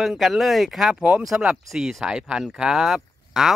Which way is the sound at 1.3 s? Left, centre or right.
Right.